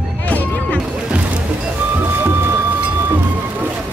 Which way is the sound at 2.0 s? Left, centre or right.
Right.